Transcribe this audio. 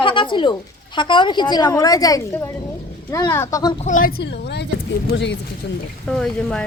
ফাঁকা ছিল, ফাঁকাও রেখেছিলাম, ওরাই যায়নি। না না, তখন খোলাই ছিল, ওরাই বসে গেছে কি সুন্দর। তো ওই যে মায়ের।